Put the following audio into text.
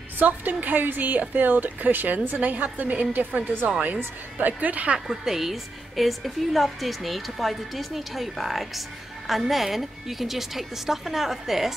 Soft and cozy filled cushions, and they have them in different designs, but a good hack with these is if you love Disney, to buy the Disney tote bags, and then you can just take the stuffing out of this.